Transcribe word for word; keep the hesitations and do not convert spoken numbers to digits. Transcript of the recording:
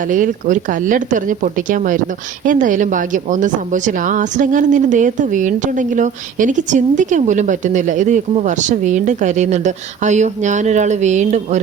തലയിൽ ഒരു കല്ലെടുത്തെറിഞ്ഞ് പൊട്ടിക്കാമായിരുന്നു. എന്തായാലും ഭാഗ്യം, ഒന്നും സംഭവിച്ചില്ല. ആ ആസിഡെങ്ങാനും നിന്റെ ദേഹത്ത് വീണിട്ടുണ്ടെങ്കിലോ? എനിക്ക് ചിന്തിക്കാൻ പോലും പറ്റുന്നില്ല. ഇത് കേൾക്കുമ്പോൾ വർഷം വീണ്ടും കരയുന്നുണ്ട്. അയ്യോ, ഞാനൊരാൾ വീണ്ടും.